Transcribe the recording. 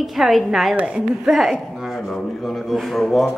He carried Nyla in the back. Nyla, we going to go for a walk?